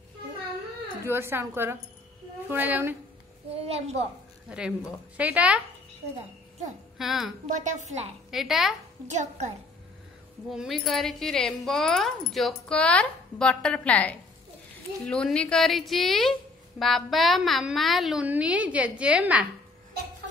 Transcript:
ଜୋର ସାଉଣ୍ଡ କର, ଶୁଣା ଯାଉନି। ରେନବୋ। ରେନବୋ। ସେଇଟା? ହଁ। ବଟରଫ୍ଲାଏ। ଏଇଟା? ଜୋକର। ଭୂମି କରିଛି rainbow, joker, butterfly. Luni କରିଛି ବାବା, ମାମା, ଲୁନି, ଜେଜେ ମା।